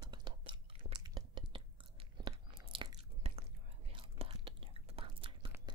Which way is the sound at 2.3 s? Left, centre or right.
Centre.